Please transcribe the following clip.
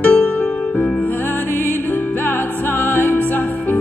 And in the bad times, I